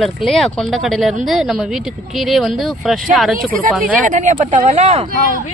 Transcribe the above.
இருக்கு இல்லையா, கொண்டக்கடையிலேருந்து நம்ம வீட்டுக்கு கீழே வந்து ஃப்ரெஷ்ஷாக அரைச்சி கொடுப்பாங்க. धनिया पत्ता वाला।